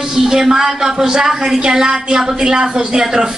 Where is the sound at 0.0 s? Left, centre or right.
Centre.